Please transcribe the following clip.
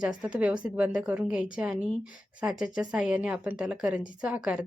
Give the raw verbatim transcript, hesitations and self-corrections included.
जास्त, तर व्यवस्थित बंद करून घ्यायचे आणि साच्याच्या साहाय्याने आपण त्याला करंजीचा आकार.